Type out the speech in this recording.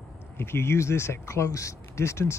If you use this at close distance,